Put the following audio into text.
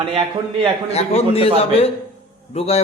মানে এখন নিয়ে এখনই এখন নিয়ে যাবে, ডোগায়।